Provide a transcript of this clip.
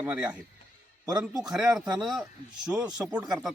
करणारे आहेत, परंतु खऱ्या अर्थानं जो सपोर्ट करतात.